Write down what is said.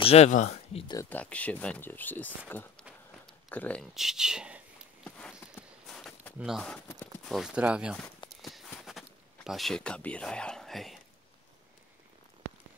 Drzewa i to tak się będzie wszystko kręcić. No, pozdrawiam. Pasieka Be Royal. Hej.